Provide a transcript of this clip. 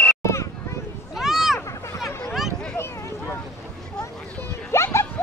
Get the